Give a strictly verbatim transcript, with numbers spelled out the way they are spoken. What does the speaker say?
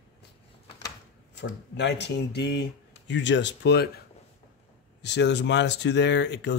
For nineteen D, you just put, you see how there's a minus two there? It goes.